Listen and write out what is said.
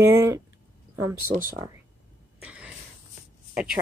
Didn't, I'm so sorry. I tried.